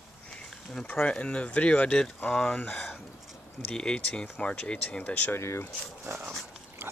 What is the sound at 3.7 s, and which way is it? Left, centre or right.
Speech, centre.